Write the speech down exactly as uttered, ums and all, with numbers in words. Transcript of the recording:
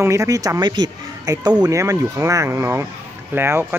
ตรงนี้ถ้าพี่จำไม่ผิดไอ้ตู้เนี้ยมันอยู่ข้างล่างน้องๆแล้วก็